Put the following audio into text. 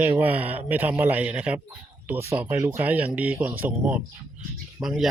ว่าไม่ทำอะไรนะครับ ตรวจสอบให้ลูกค้าอย่างดีก่อนส่งมอบ บางอย่าง